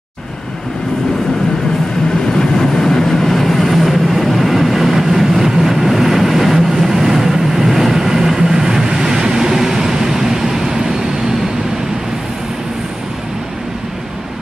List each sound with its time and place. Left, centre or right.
2.3 s vehicle: centre